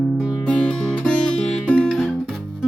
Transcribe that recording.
(no speech)